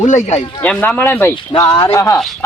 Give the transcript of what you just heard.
હું લઈ જાય. એમ ના મળે ને ભાઈ. ના રે. હા.